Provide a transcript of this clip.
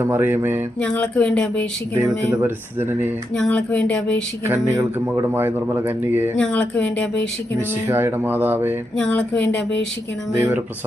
മറിയമേ, ഞങ്ങൾക്ക് വേണ്ടി അപേക്ഷിക്കണമേ. ദൈവത്തിന്റെ പരിശുദ്ധ ജനനി, ഞങ്ങൾക്ക് വേണ്ടി അപേക്ഷിക്കണമേ. കന്യകൾക്ക് മകുടമായ നിർമ്മല കന്യകയെ, ഞങ്ങൾക്ക് വേണ്ടി അപേക്ഷിക്കണമേ. മിശിഹായുടെ മാതാവേ, ഞങ്ങൾക്ക് വേണ്ടി അപേക്ഷിക്കണമേ. ദൈവപ്രസാദ.